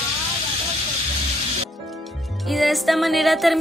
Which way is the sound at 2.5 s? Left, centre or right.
Centre.